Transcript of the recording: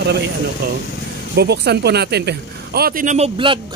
Para may ano ko. Bubuksan po natin. Oh, tingnan mo vlog.